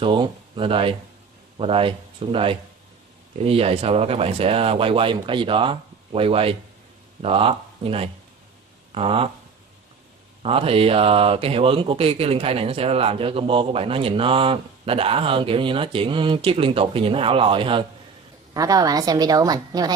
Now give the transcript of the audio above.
Xuống lên đây, qua đây, xuống đây, kiểu như vậy. Sau đó các bạn sẽ quay quay một cái gì đó, quay quay đó như này đó. Đó thì cái hiệu ứng của cái linkage này nó sẽ làm cho combo của bạn nó nhìn nó đã hơn, kiểu như nó chuyển chiếc liên tục thì nhìn nó ảo lòi hơn. Đó, các bạn đã xem video của mình. Nếu mà thấy.